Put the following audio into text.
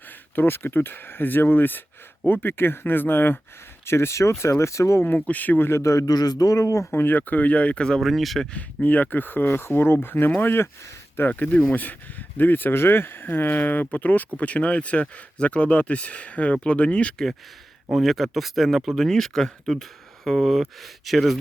Трошки тут з'явились опіки, не знаю, через що це, але в цілому кущі виглядають дуже здорово. Он, як я і казав раніше, ніяких хвороб немає. Так, і дивимось. Дивіться, вже потрошку починаються закладатись плодоніжки. Он яка товстенна плодоніжка. Тут через